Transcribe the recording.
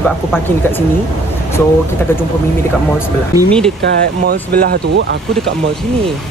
Sebab aku parking dekat sini. So kita akan jumpa Mimi dekat mall sebelah. Mimi dekat mall sebelah tu, aku dekat mall sini.